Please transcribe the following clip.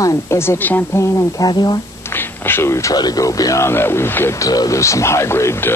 Is it champagne and caviar? Actually, we've tried to go beyond that. We've got there's some high-grade.